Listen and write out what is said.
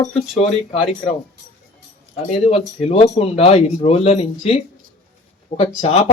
చోరీ కార్యక్రమం అనేది వాళ్ళు తెలియకుండా ఇన్ని రోజుల నుంచి ఒక చేప.